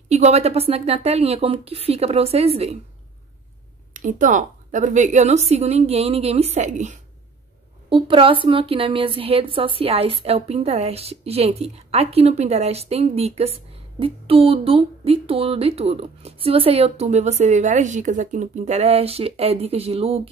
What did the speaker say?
Igual vai estar passando aqui na telinha como que fica pra vocês verem. Então, ó, dá pra ver, eu não sigo ninguém, ninguém me segue. O próximo aqui nas minhas redes sociais é o Pinterest. Gente, aqui no Pinterest tem dicas de tudo, de tudo, de tudo. Se você é youtuber, você vê várias dicas aqui no Pinterest, dicas de look,